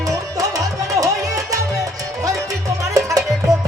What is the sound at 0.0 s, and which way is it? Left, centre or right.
Music, right.